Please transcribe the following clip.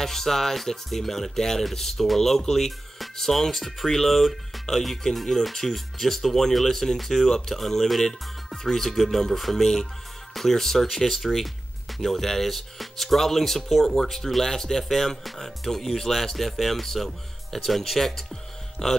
Size, that's the amount of data to store locally. Songs to preload, you can, you know, choose just the one you're listening to, up to unlimited. 3 is a good number for me. Clear search history, you know what that is. Scrobbling support works through Last.fm. I don't use Last.fm, so that's unchecked.